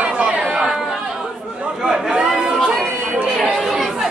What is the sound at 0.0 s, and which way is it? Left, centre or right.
Chatter, right.